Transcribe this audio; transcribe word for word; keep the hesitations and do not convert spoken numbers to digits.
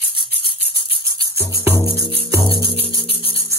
(no speech)